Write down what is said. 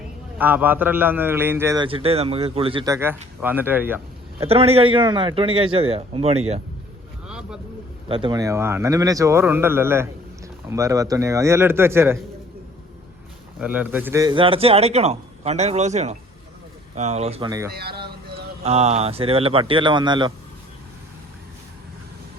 ആ പാത്രമെല്ലാം ഒന്ന് ക്ലീൻ ചെയ്ത് വെച്ചിട്ട് നമുക്ക് കുളിച്ചിട്ടൊക്കെ വന്നിട്ട് കഴിക്കാം. എത്ര മണിക്ക് കഴിക്കണോ? 8 മണിക്ക് കഴിച്ചാൽ മതിയോ? 9 മണിക്കാ? 10 മണിയാവും. ആ, അണ്ണന് പിന്നെ ചോറുണ്ടല്ലോ അല്ലേ? 9:30 10 മണിയാകും. നീ എല്ലാം എടുത്ത് വെച്ചേരെ. അതെല്ലാം എടുത്ത് വെച്ചിട്ട് ഇത് അടയ്ക്കണോ? കണ്ടെയ്നർ ക്ലോസ് ചെയ്യണോ? ആ, ക്ലോസ് പണിക്കോ. ആ ശരി, വല്ല പട്ടി വല്ലതും വന്നാലോ?